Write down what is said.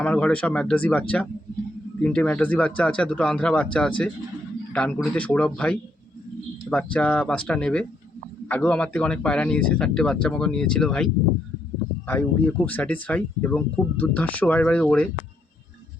আমার ঘরে সব ম্যাড্রাসি বাচ্চা, তিনটে ম্যাড্রাসি বাচ্চা আছে আর দুটো আন্ধ্রা বাচ্চা আছে। ডানকুনিতে সৌরভ ভাই বাচ্চা পাঁচটা নেবে। আগেও আমার থেকে অনেক পায়রা নিয়েছে, চারটে বাচ্চা মতো নিয়েছিল ভাই। ভাই উড়িয়ে খুব স্যাটিসফাই এবং খুব দুর্ধর্ষ বাড়ি বাড়ি ওড়ে।